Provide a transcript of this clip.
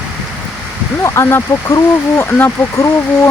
Ну, а на покрову.